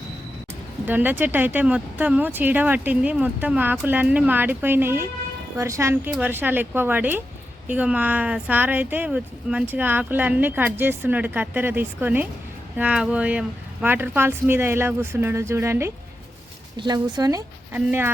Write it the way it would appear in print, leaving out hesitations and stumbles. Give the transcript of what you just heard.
దొండ చెట్టు అయితే మొత్తము చీడ పట్టింది, మొత్తం ఆకులన్నీ మాడిపోయినాయి వర్షానికి, వర్షాలు ఎక్కువ పడి. ఇక మా సార్ అయితే మంచిగా ఆకులన్నీ కట్ చేస్తున్నాడు కత్తెర తీసుకొని. వాటర్ ఫాల్స్ మీద ఎలా కూర్చున్నాడో చూడండి, ఇట్లా కూర్చొని అన్ని.